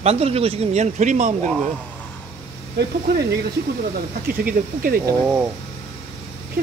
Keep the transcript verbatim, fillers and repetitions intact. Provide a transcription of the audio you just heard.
만들어주고 지금 얘는 조립만 하면 되는 거예요. 여기 포크레인 여기다 싣고 들어가다가 바퀴 저기다 꽂게 돼 있잖아요. 오.